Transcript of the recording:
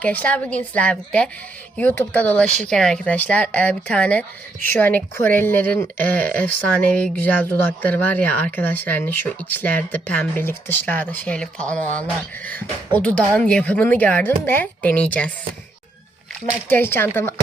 Arkadaşlar, bugün sizlerle birlikte YouTube'da dolaşırken arkadaşlar bir tane şu hani Korelilerin efsanevi güzel dudakları var ya arkadaşlar, hani şu içlerde pembelik, dışlarda şeyli falan olanlar, o dudağın yapımını gördüm ve deneyeceğiz. Makyaj çantamı.